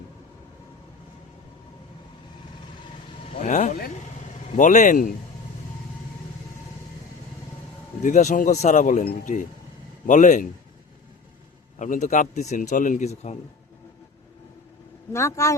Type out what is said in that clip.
হ্যাঁ বলেন, দ্বিধা সংকট ছাড়া বলেন বিটি, বলেন। আপনি তো কাঁপতেছেন, চলেন কিছু খান। না।